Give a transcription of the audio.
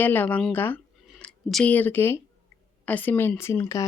ಲವಂಗ, ಜೀರಿಗೆ, ಹಸಿಮೆಣಸಿನ್ಕಾಯಿ.